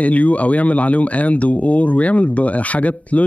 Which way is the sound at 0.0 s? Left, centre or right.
Left.